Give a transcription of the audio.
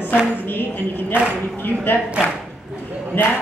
Someone's need, and you can never refute that fact. Now.